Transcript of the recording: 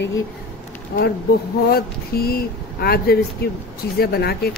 और बहुत ही आप जब इसकी चीज़ें बना के।